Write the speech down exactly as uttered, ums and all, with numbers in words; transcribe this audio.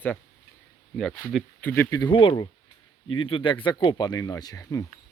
Як, туди, туди під гору, і він тут як закопаний, наче. Ну,